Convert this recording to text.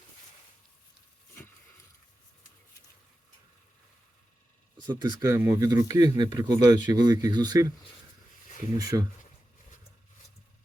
Затискаємо від руки, не прикладаючи великих зусиль, тому що